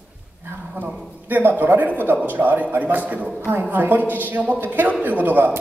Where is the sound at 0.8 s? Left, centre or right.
Right.